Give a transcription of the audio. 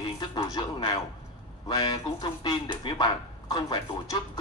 Hình thức bồi dưỡng nào và cũng thông tin để phía bạn không phải tổ chức.